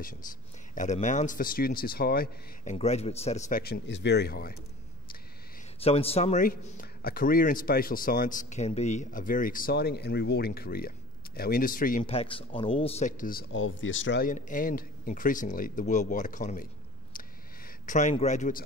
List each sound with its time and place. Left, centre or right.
0.7 s a man's voice: left
5.8 s a man's voice: centre
17.8 s a man's voice: left